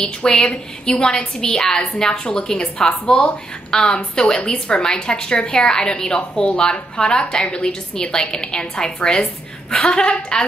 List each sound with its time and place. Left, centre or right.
0.0 s a woman's voice: centre